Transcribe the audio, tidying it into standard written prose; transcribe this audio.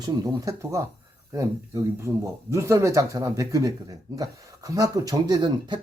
보시면 너무 태토가 그냥 여기 무슨 뭐 눈썰매장처럼 매끌매끌해요. 그러니까 그만큼 정제된.